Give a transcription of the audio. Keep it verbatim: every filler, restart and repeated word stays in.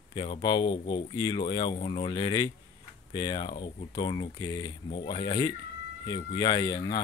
Pea ka pau o kou ilo e au hono lerei, pea o ku tonu ke mo ahi ahi, he ku iai e ngā.